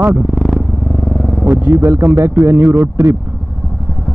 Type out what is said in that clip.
और जी welcome back to a new road trip.